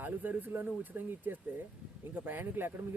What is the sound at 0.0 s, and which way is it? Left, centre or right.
Speech, right.